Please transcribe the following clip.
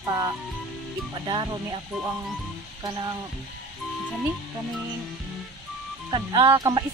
Ipadaro ni ako ang kanang unsa ni kaning kamais.